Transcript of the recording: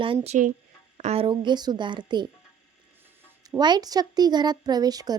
मुलांचे आरोग्य सुधारते. वाईट शक्ती घरात प्रवेश करत.